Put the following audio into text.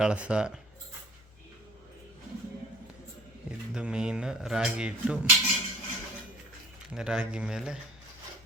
ಕಳಸ. ಇದು ಮೇನ್ ರಾಗಿ ಹಿಟ್ಟು, ರಾಗಿ ಮೇಲೆ.